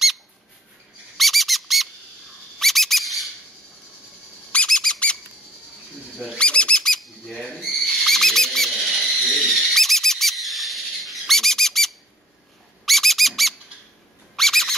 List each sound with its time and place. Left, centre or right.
1.1 s squeak: centre
4.6 s squeak: centre
6.2 s bird: centre
12.8 s squeak: centre